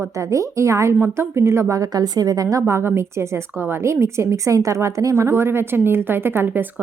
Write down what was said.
ఈ ఆయిల్ మొత్తం పిండిలో బాగా కలిసే విధంగా బాగా మిక్స్ చేసేసుకోవాలి. మిక్స్ అయిన తర్వాతనే మనం గోరువెచ్చని నీళ్ళతో అయితే కలిపేసుకోవాలి.